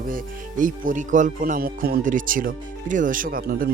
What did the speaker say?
এই পরিকল্পনা মুখ্যমন্ত্রীর ছিল। প্রিয় দর্শক, আপনাদের।